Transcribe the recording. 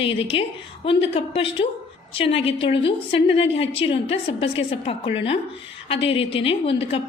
ಇದಕ್ಕೆ 1 ಕಪ್ಪಷ್ಟು ಚೆನ್ನಾಗಿ ತೊಳೆದು ಸಣ್ಣದಾಗಿ ಹಚ್ಚಿರುವಂಥ ಸಬ್ಬಸಿಗೆ ಸೊಪ್ಪು ಹಾಕ್ಕೊಳ್ಳೋಣ. ಅದೇ ರೀತಿಯೇ 1 ಕಪ್.